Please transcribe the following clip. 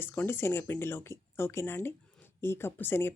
వేసుకోండి శనగపిండిలోకి. ఓకేనా అండి? ఈ కప్పు శనగ.